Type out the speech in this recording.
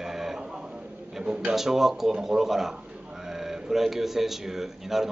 僕が小学校の頃から、プロ野球選手になるの。